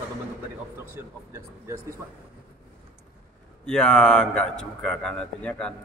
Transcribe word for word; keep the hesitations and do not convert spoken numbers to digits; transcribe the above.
Satu bentuk dari obstruction of justice, Pak? Ya enggak juga kan, artinya kan.